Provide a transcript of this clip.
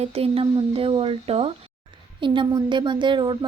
ಇನ್ನು ಮುಂದೆ ಹೊರಟು. ಇನ್ನು ಮುಂದೆ ಬಂದರೆ ರೋಡ್.